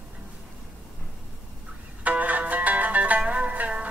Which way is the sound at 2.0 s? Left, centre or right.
Right.